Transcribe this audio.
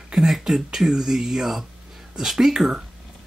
Connected to the speaker.